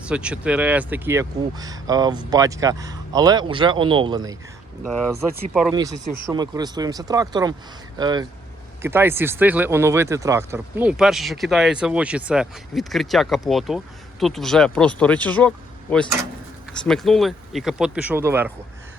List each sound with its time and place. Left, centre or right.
0.0 s speech: centre
5.1 s speech: right
5.5 s speech: centre